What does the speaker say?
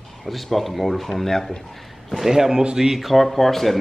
I just bought the motor from Napa. They have most of these car parts at